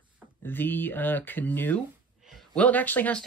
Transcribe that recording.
The canoe, well, it actually has to